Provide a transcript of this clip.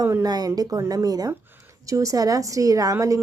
ఉన్నాయండి కొండ మీద. చూసారా, శ్రీ రామలింగ.